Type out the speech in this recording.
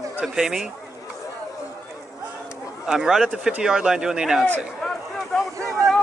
To pay me? I'm right at the 50-yard line doing the announcing.